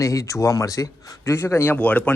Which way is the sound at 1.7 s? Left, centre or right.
Left.